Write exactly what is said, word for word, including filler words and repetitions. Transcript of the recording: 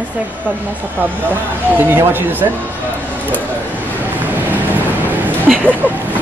Serve pag nasa pub ka. Can you hear what you just said?